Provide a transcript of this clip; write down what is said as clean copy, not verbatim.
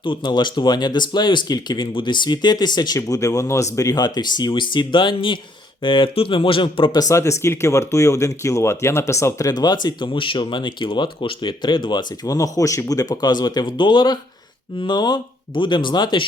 Тут налаштування дисплею, скільки він буде світитися, чи буде воно зберігати всі ось ці дані. Тут ми можемо прописати, скільки вартує 1 кВт. Я написав 3,20, тому що в мене кіловат коштує 3,20. Воно хоч і буде показувати в доларах, але будемо знати,